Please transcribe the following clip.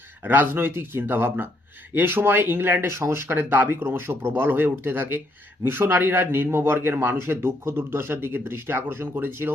রাজনৈতিক চিন্তাভাবনা। এ সময় ইংল্যান্ডের সংস্কারের দাবি ক্রমশ প্রবল হয়ে উঠতে থাকে। মিশনারিরা নিম্নবর্গের মানুষের দুঃখ দুর্দশার দিকে দৃষ্টি আকর্ষণ করেছিল।